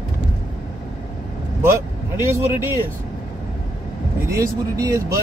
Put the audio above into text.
But it is what it is. It is what it is, but.